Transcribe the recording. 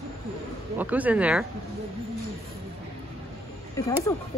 What goes in there? It has a